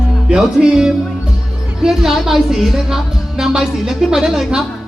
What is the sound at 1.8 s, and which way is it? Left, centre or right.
A woman's voice, centre.